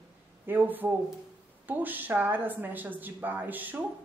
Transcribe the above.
Eu vou puxar as mechas de baixo.